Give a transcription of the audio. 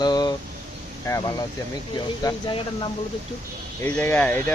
Hello, হ্যাঁ ভালো আছি আমি। কি অবস্থা? এই জায়গাটার নাম বলো তো একটু। এই জায়গায় এটা।